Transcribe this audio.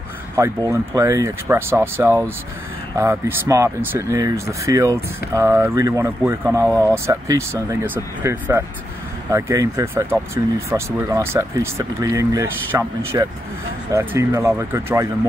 High ball in play, express ourselves, be smart in certain areas of the field. Really want to work on our set piece, and I think it's a perfect game, perfect opportunity for us to work on our set piece. Typically English Championship team, they'll have a good driving.